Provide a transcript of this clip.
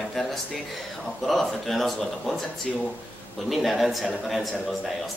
Megtervezték, akkor alapvetően az volt a koncepció, hogy minden rendszernek a rendszergazdája az.